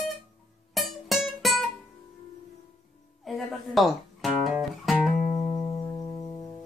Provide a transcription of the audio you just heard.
Esa parte.